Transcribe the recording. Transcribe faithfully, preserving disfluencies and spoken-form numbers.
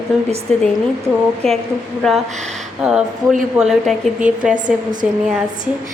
একদম ভিজতে দেইনি। তো ওকে একদম পুরা পলি বলে ওটাকে দিয়ে প্যাসে বসে নিয়ে আসছি।